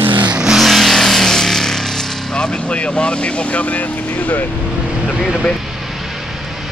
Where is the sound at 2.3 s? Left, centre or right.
Left.